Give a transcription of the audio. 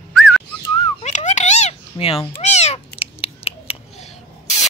Meow.